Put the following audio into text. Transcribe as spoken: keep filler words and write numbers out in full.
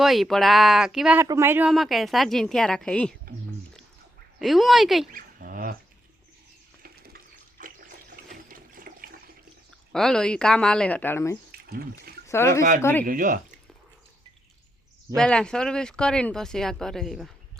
હોય પણ આ કેવા હાટું માર્યું આમાં કે ચાર્જિંગ થયા રાખે ઈ? એવું હોય કઈ? હા. હલો, ઈ કામ આલે હટાણમાં. હમ. કાર્ડ સર્વિસ કરી. નીકળ્યું જો. પેલા સર્વિસ કરીને પછી આ કરે એવા.